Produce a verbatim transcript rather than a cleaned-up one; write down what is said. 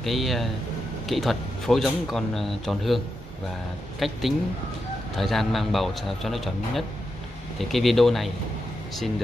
Cái kỹ thuật phối giống con chồn hương và cách tính thời gian mang bầu sao cho nó chuẩn nhất. Thì cái video này xin.